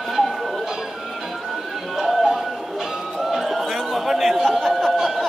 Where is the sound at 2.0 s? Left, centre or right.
Centre.